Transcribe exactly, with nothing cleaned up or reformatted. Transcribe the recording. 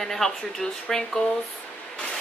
And it helps reduce wrinkles.